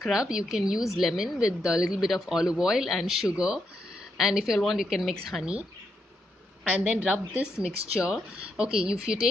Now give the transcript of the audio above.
Scrub, you can use lemon with a little bit of olive oil and sugar, and if you want, you can mix honey, and then rub this mixture. Okay, if you take